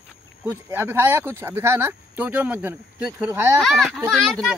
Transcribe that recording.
कुछ अभी खाया, कुछ अभी खाया ना, तो चलो मत धोने, तो खाया खाना तो चलो मत धोने।